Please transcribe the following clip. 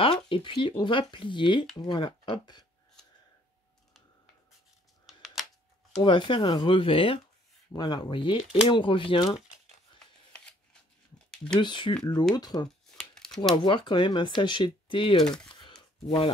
Et puis on va plier, voilà, hop. On va faire un revers, voilà, vous voyez, et on revient dessus l'autre pour avoir quand même un sachet de thé, voilà.